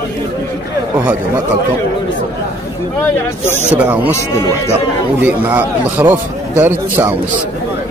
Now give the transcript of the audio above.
وهادو ما قالكم 7.5 للوحدة، واللي مع الخروف دارت 9.5.